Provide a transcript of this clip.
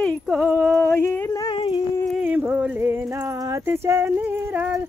कोई नहीं, भोलेनाथ से निराला।